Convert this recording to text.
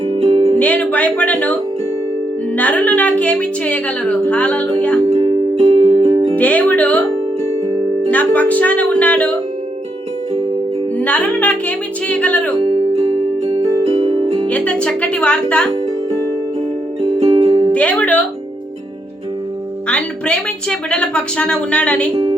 నేను భయపడను, నరులు నాకేమి చేయగలరు? హల్లెలూయా. దేవుడు నా పక్షాన ఉన్నాడు, నరులు నాకేమి చేయగలరు? ఎంత చక్కటి వార్త. దేవుడు ఆయన ప్రేమించే బిడ్డల పక్షాన ఉన్నాడని.